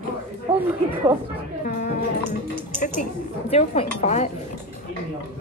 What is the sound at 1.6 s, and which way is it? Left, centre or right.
Speech, left.